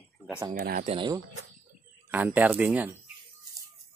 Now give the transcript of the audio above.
Ang kasangga natin, ayun. Hunter din yan.